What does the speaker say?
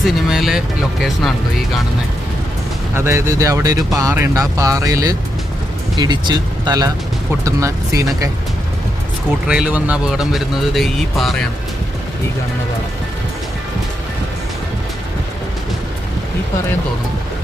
സിനിമയിലെ ലൊക്കേഷനാണ് കേട്ടോ ഈ കാണുന്നത്. അതായത് ഇത് അവിടെ ഒരു പാറയുണ്ട്. ആ പാറയിൽ ഇടിച്ച് തല പൊട്ടുന്ന സീനൊക്കെ, സ്കൂട്ടറിൽ വന്ന അപകടം വരുന്നത് ഇത് ഈ പാറയാണ്, ഈ കാണുന്ന പാറ. ഈ പാറയെന്ന് തോന്നുന്നു.